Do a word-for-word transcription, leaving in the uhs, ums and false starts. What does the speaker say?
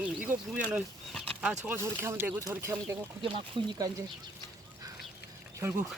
이거 보면은 아, 저거 저렇게 하면 되고 저렇게 하면 되고 그게 막 보이니까 이제 결국.